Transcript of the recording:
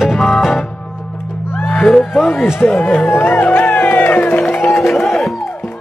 Little funky stuff, everyone. Hey.